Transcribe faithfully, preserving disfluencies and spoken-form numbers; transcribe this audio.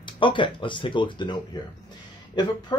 Okay, let's take a look at the note here. If a person